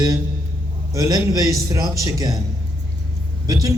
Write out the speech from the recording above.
Ölen ve ıstırap çeken bütün.